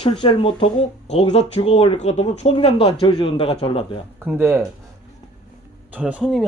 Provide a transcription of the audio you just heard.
출세를 못하고 거기서 죽어버릴 것 같으면 송장도 안 채워주는 데가 전라도야. 근데 저는 손님이.